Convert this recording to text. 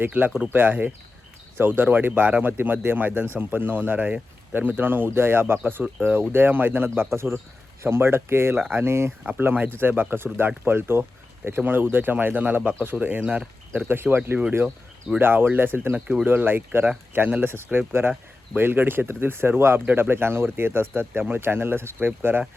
1 लाख रुपये आहे. चौधरवाडी बारामतीमध्ये मैदान संपन्न होणार आहे. तर मित्रांनो, उद्या या मैदानात बकासूर 100% येईल आणि आपला माहितीच आहे, बकासूर दाट पळतो, त्याच्यामुळे उद्याच्या मैदानाला बकासूर येणार. तर कशी वाटली व्हिडिओ? व्हिडिओ आवडले असेल तर नक्की व्हिडिओ लाईक करा, चॅनलला सबस्क्राईब करा. बैलगाडी क्षेत्रातील सर्व अपडेट आपल्या चॅनलवरती येत असतात, त्यामुळे चॅनलला सबस्क्राईब करा.